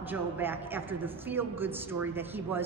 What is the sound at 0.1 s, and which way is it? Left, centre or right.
A woman's voice, centre.